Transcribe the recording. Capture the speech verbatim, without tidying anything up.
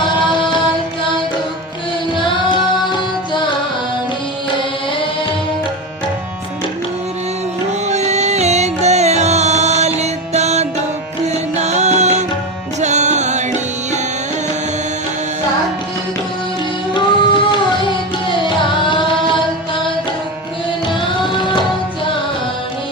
تاں دکھ نہ جانیے۔ ستگر ہوئے دیال تاں دکھ نہ جانیے۔ ستگر ہوئے دیال تاں دکھ نہ۔